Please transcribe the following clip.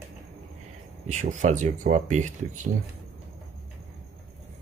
Deixa eu fazer aqui o aperto aqui.